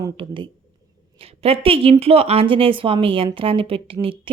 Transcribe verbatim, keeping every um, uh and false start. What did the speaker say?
ఉంటుంది. ప్రతి ఇంట్లో ఆంజనేయ స్వామి యంత్రాన్ని పెట్టి నిత్య.